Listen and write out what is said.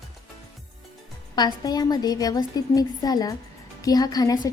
Pasta यामध्ये व्यवस्थित mix झाला की हा खाण्यासाठी.